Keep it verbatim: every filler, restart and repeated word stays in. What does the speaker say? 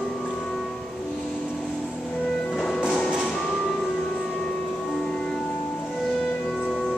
(no speech)